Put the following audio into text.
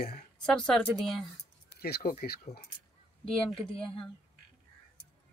सब सर के दिए हैं। किसको किसको? डीएम के दिए हैं।